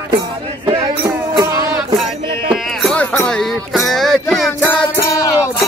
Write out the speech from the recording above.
हाय कैकी।